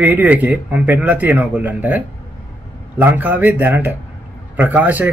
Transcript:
Video එකේ මම පෙන්නලා තියෙනවා ඔයගොල්ලන්ට ලංකාවේ දැනට ප්‍රකාශය.